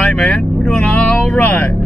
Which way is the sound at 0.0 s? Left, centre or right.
Centre.